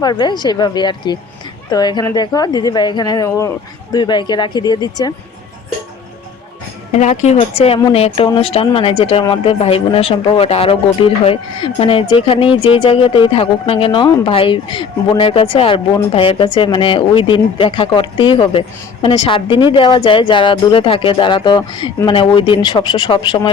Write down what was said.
পারবে সেইভাবে আর কি। তো এখানে দেখো দিদিভাই এখানে ও দুই ভাইকে রাখি দিয়ে দিচ্ছে। রাখি হচ্ছে এমন একটা অনুষ্ঠান মানে যেটার মধ্যে ভাই বোনের সম্পর্কটা আরও গভীর হয়। মানে যেখানেই যেই জায়গাতেই থাকুক না কেন ভাই বোনের কাছে আর বোন ভাইয়ের কাছে মানে ওই দিন দেখা করতেই হবে। মানে 7 দিনই দেওয়া যায়, যারা দূরে থাকে তারা তো মানে ওই দিন সব সময়।